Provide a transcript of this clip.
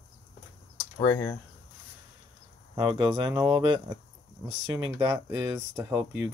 Right here. How it goes in a little bit. I'm assuming that is to help you